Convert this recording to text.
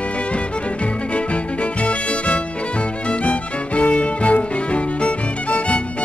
(no speech)